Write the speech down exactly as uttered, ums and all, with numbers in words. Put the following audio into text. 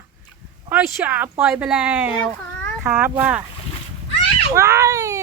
โอ้ยชาปล่อยไปแล้ว ครับว่า ว้าย